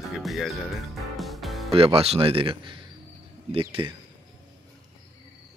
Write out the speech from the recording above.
देखिए भैया घर है, अभी आवाज़ सुनाई देगा, देखते हैं।